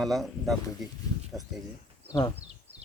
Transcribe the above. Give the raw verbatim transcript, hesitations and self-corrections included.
मला डागडुजी रस्त्याची. हां.